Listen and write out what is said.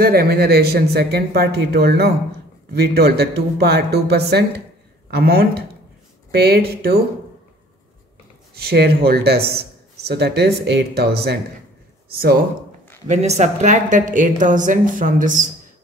The remuneration, second part he told, no, we told the 2% amount paid to shareholders. So that is 8,000. So when you subtract that 8,000 from this